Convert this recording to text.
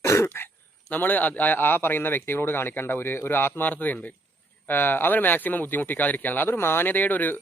നമ്മൾ ആ പറയുന്ന വ്യക്തികളോട് കാണിക്കേണ്ട ഒരു ആത്മാർത്ഥതയുണ്ട്. അവർ മാക്സിമം ബുദ്ധിമുട്ടിക്കാതിരിക്കുക, അതൊരു മാന്യതയുടെ ഒരു